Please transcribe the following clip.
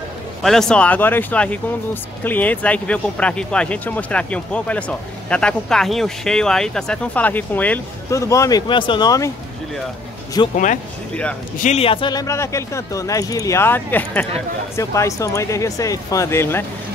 Olha só, agora eu estou aqui com um dos clientes aí que veio comprar aqui com a gente. Deixa eu mostrar aqui um pouco, olha só. Já tá com o carrinho cheio aí, tá certo? Vamos falar aqui com ele. Tudo bom, amigo? Como é o seu nome? Giliard. Como é? Giliard. Giliard, você lembra daquele cantor, né? Giliard. Seu pai e sua mãe deviam ser fã dele, né?